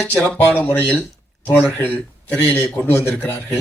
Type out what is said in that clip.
சிறப்பான முறையில் தோழர்கள் திரையிலே கொண்டு வந்திருக்கிறார்கள்.